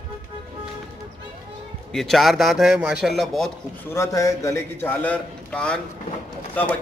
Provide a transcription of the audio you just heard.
ये चार दांत है माशाल्लाह, बहुत खूबसूरत है। गले की झालर, कान सब।